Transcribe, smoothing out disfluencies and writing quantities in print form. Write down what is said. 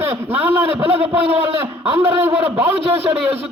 నాన్న అని పిలకపోయిన వాళ్ళని అందరినీ కూడా బాగు చేశాడు యేసు.